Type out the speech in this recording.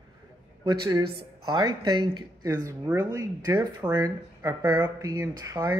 Which is, I think, is really different about the entire